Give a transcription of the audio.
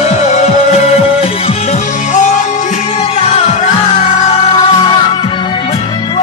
អូនជាតារា។